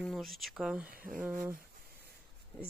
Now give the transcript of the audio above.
Немножечко.